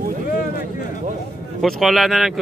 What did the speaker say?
Qo'chqorlardan ham.